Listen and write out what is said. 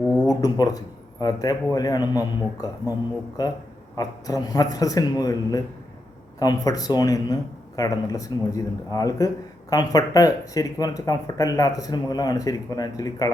ഓടും പുറത്തേക്ക്. അതേപോലെയാണ് മമ്മൂക്ക. മമ്മൂക്ക അത്രമാത്രം സിനിമകളിൽ കംഫർട്ട് സോണിൽ നിന്ന് കടന്നുള്ള സിനിമകൾ ചെയ്തിട്ടുണ്ട്. ആൾക്ക് കംഫർട്ട് ശരിക്കും പറഞ്ഞാൽ കംഫർട്ടല്ലാത്ത സിനിമകളാണ് ശരിക്കും പറഞ്ഞാൽ ഈ.